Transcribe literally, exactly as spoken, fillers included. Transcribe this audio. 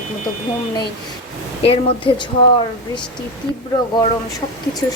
মতো ঘুম নেই। এর মধ্যে ঝড় বৃষ্টি, তীব্র গরম, সব কিছু।